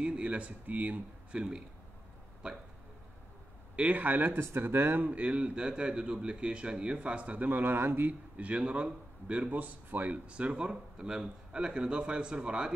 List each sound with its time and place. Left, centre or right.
0.0 s speech: right
3.7 s speech: right
4.4 s speech: right
5.1 s speech: right
8.1 s speech: right